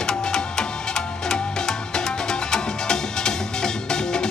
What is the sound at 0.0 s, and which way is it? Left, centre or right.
Music, centre.